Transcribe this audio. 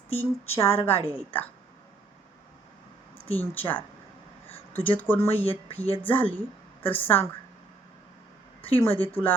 तीन चार गाड्या येतात, तीन चार. तुझ्यात कोण मय्यत फियत झाली तर सांग, फ्रीमध्ये तुला.